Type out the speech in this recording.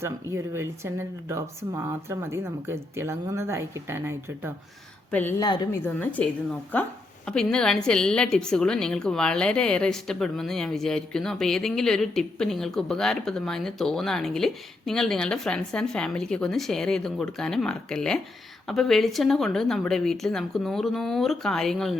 ഈ ഒരു വെളിച്ചെണ്ണ ഡ്രോപ്സ് മാത്രം മതി നമുക്ക് തിളങ്ങുന്നതായി കിട്ടാനായിട്ട് കേട്ടോ. അപ്പോൾ എല്ലാവരും ഇതൊന്ന് ചെയ്ത് നോക്കാം. അപ്പോൾ ഇന്ന് കാണിച്ച എല്ലാ ടിപ്സുകളും നിങ്ങൾക്ക് വളരെയേറെ ഇഷ്ടപ്പെടുമെന്ന് ഞാൻ വിചാരിക്കുന്നു. അപ്പോൾ ഏതെങ്കിലും ഒരു ടിപ്പ് നിങ്ങൾക്ക് ഉപകാരപ്രദമായെന്ന് തോന്നുകയാണെങ്കിൽ നിങ്ങൾ നിങ്ങളുടെ ഫ്രണ്ട്സ് ആൻഡ് ഫാമിലിക്കൊക്കെ ഒന്ന് ഷെയർ ചെയ്തും കൊടുക്കാനും മറക്കല്ലേ. അപ്പോൾ വെളിച്ചെണ്ണ കൊണ്ട് നമ്മുടെ വീട്ടിൽ നമുക്ക് നൂറ് നൂറ് കാര്യങ്ങൾ.